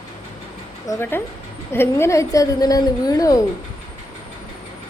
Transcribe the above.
നോക്കട്ടെ എങ്ങനെ വെച്ചാ തിന്നണെന്ന്, വീണു പോവും.